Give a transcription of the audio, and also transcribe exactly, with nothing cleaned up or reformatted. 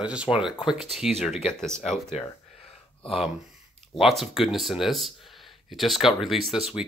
I just wanted a quick teaser to get this out there. Um, lots of goodness in this. It just got released this week.